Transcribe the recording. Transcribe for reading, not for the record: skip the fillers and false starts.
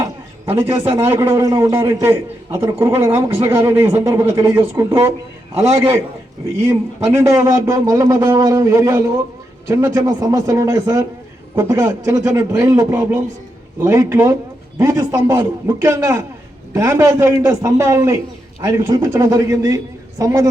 పనిచేసే నాయకుడు ఎవరైనా ఉన్నారంటే అతను కురుగొండ్ల రామకృష్ణ గారిని ఈ సందర్భంగా తెలియజేసుకుంటూ, అలాగే ఈ 12వ వార్డు మల్లమ్మ దేవాలయం ఏరియాలో చిన్న చిన్న సమస్యలు ఉన్నాయి సార్. కొద్దిగా చిన్న చిన్న డ్రైన్లు ప్రాబ్లమ్స్, లైట్లు, వీధి స్తంభాలు, ముఖ్యంగా డ్యామేజ్ అయి ఉండే స్తంభాలని ఆయనకు చూపించడం జరిగింది. సంబంధిత.